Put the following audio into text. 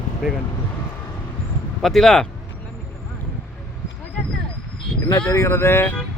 பார்த்தீங்களா என்ன தெரிகிறது?